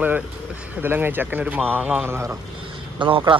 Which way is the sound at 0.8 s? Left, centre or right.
Centre.